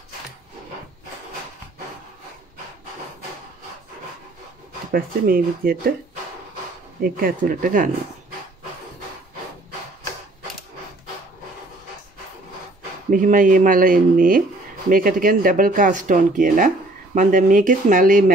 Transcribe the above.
ඊට පස්සේ මේ විදියට ඒක ඇතුළට ගන්නවා. මෙහෙමයි මේ මල එන්නේ. මේකට කියන්නේ double cast on කියලා. මම දැන් මේකෙත් මලේ.